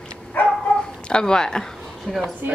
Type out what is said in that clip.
Of what? She goes,